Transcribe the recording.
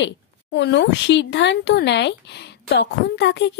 কোনো সিদ্ধান্ত নেয়, তখন তাকে।